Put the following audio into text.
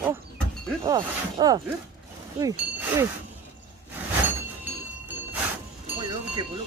โอ้ โอ้ โอ้ อุ้ย อุ้ย